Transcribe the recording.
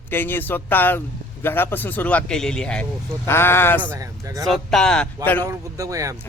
त्यांनी स्वतः घरापासून सुरुवात केलेली आहे. हो, स्वतः हा, वातावरणात आहे आमच्या घरात. स्वतः तर वातावरण बुद्धमय आहे आमचं.